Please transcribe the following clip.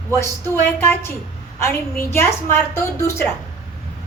वस्तू एकाची आणि मिजास मारतो दुसरा.